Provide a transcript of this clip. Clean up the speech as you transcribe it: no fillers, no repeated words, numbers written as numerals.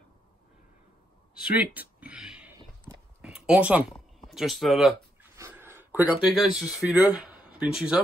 Sweet. Awesome. Just a quick update, guys. Just feed her. Bean cheese out.